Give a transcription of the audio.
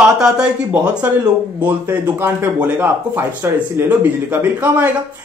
बात आता है कि बहुत सारे लोग बोलते हैं, दुकान पे बोलेगा आपको 5 स्टार एसी ले लो, बिजली का बिल कम आएगा।